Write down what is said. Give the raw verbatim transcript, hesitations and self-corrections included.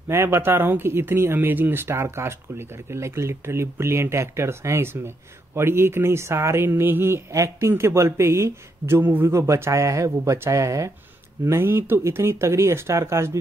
मैं बता रहा हूँ कि इतनी amazing star cast को लेकर के like literally brilliant actors हैं इसमें, और एक नहीं सारे ने ही एक्टिंग के बल पे ही जो मूवी को बचाया है वो बचाया है, नहीं तो इतनी तगड़ी स्टार कास्ट भी।